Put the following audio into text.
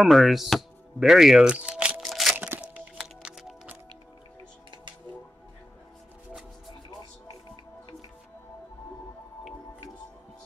Farmers, Berrios.